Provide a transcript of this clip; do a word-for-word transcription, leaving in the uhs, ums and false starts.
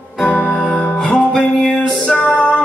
Hoping you saw.